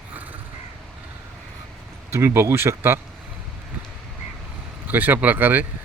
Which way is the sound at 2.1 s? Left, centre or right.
Right.